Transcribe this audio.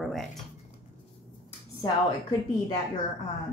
it. So it could be that you're